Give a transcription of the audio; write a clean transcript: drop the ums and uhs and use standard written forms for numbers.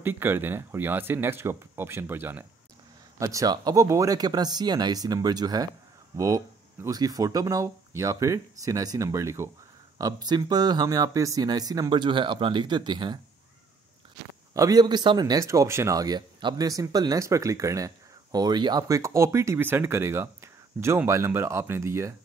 टिक कर देना है और यहाँ से नेक्स्ट के ऑप्शन पर जाना है। अच्छा, अब वो बोल रहा है कि अपना CNIC number जो है वो उसकी फ़ोटो बनाओ या फिर CNIC number लिखो। अब सिंपल हम यहाँ पे CNIC number जो है अपना लिख देते हैं। अब ये आपके सामने नेक्स्ट का ऑप्शन आ गया, आपने सिंपल नेक्स्ट पर क्लिक करना है और ये आपको एक OTP send करेगा जो मोबाइल नंबर आपने दिया है।